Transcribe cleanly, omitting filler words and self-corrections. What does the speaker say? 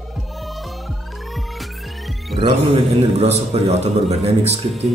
بالرغم من ان ال Grasshopper يعتبر برنامج scripting.